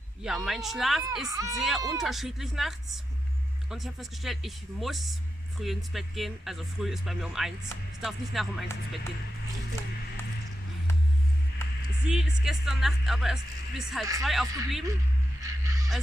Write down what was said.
Ja, mein Schlaf ist sehr unterschiedlich nachts. Und ich habe festgestellt, ich muss früh ins Bett gehen. Also früh ist bei mir um 1. Ich darf nicht nach um 1 ins Bett gehen. Sie ist gestern Nacht aber erst bis 1:30 aufgeblieben.